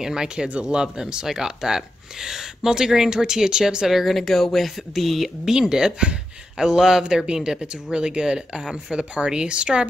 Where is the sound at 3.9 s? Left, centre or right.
Centre.